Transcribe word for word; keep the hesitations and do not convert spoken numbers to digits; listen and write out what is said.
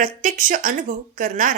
प्रत्यक्ष अनुभव करणार.